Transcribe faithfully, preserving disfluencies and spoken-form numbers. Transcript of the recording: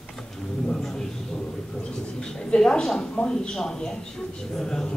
Wyrażam mojej żonie.